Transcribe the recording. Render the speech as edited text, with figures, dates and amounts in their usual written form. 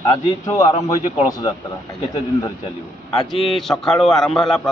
ଆଜିଠୁ ଆରମ୍ଭ ହୋଇଛି କଳସ ଯାତ୍ରା, କେତେ ଦିନ ଧରି ଚାଲିବ? ଆଜି ସକାଳୁ ଆରମ୍ଭ ହେଲା।